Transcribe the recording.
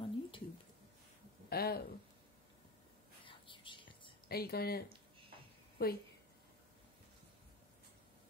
On YouTube. Oh. How cute she is. Are you going to... Wait.